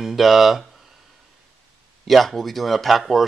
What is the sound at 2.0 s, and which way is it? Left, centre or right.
Speech, centre.